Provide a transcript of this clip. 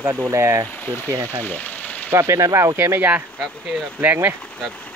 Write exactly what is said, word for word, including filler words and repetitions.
ก็ดูแลพื้นที่ให้ท่านอยู่ ก็เป็นนั้นว่าโอเคไหมยา ครับโอเคครับ แรงไหม ครับ